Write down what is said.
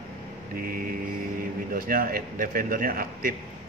Di Windows-nya Defender-nya aktif.